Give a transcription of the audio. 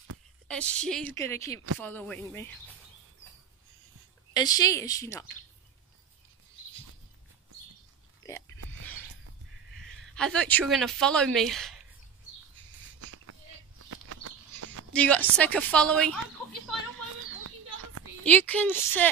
And she's gonna keep following me. Is she? Is she not? Yeah. I thought you were gonna follow me. You got sick of following? I caught your final moment walking down the stairs. You can sit.